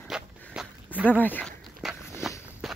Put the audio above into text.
Сдавать.